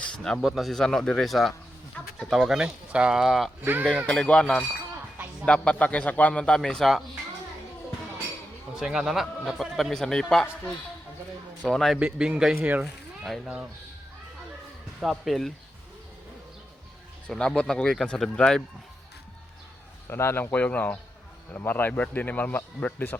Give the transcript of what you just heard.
Naabot na si Sano dire sa tawagan eh sa Bingay ng Kaliguanan. Dapat ta kay sa kuan man tami sa unsay nga na dapat tami sa Nipa. So na Bingay here ay na chapel. So nabot na ko gikan sa drive. So na lang kuyog na oh. Maray birthday ni mama, birthday sa.